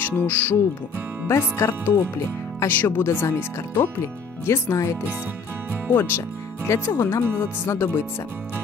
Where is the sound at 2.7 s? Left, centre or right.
Left.